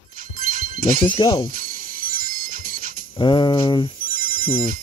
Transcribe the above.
Let's just go.